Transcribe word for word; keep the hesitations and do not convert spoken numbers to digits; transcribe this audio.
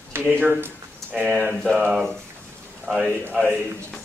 Teenager, and uh, I, I.